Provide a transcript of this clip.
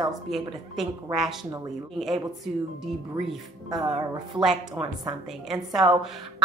Be able to think rationally, being able to debrief, reflect on something. And so